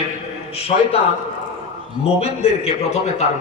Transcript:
শয়তান মোমেনদেরকে প্রথমে তার